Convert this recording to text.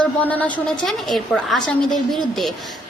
বর্ণনা শুনেছেন। এরপর আসামিদের বিরুদ্ধে